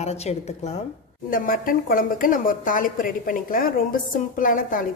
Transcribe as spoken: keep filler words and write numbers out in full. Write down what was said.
அரைச்சி எடுத்துக்கலாம். இந்த மட்டன் குழம்புக்கு நம்ம ஒரு தாளிப்பு ரெடி பண்ணிக்கலாம். ரொம்ப சிம்பிளான தாளிப்பு.